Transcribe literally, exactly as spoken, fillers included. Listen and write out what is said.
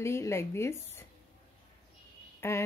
Like this. And